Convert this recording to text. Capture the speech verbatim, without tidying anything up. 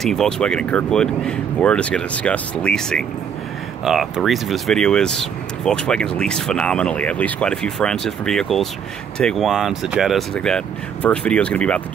Volkswagen in Kirkwood. We're just gonna discuss leasing. Uh, the reason for this video is Volkswagen's leased phenomenally. I've leased quite a few friends, different vehicles, Tiguan's, the Jettas, things like that. First video is gonna be about the